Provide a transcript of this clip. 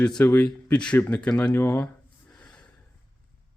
Ліцевий, підшипники на нього.